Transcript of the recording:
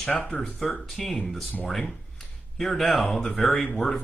Chapter 13 this morning. Hear now the very word of